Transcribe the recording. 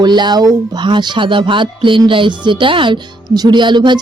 পোলাও, ভাত, সাদা ভাত, প্লেন রাইস যেটা, আর ঝুরি আলু ভাজা।